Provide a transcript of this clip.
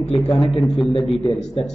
Click on it and fill the details. That's